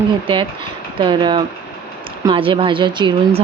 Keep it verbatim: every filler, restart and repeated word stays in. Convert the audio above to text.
घेते आहेत. तर माझे भाज्या चिरून.